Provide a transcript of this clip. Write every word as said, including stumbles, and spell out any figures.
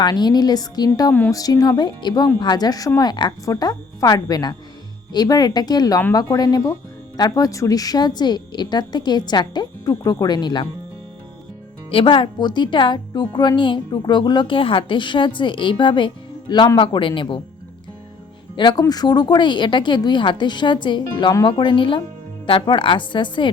বানিয়ে নিলে স্কিনটাও মসৃণ হবে এবং ভাজার সময় এক ফোঁটা ফাটবে না। এবার এটাকে লম্বা করে নেব। তারপর ছুরির সাহায্যে এটার থেকে চারটে টুকরো করে নিলাম। এবার প্রতিটা টুকরো নিয়ে টুকরোগুলোকে হাতের সাহায্যে এইভাবে লম্বা করে নেব। এরকম সরু করেই এটাকে দুই হাতের সাহায্যে লম্বা করে নিলাম। তারপর আস্তে আস্তে।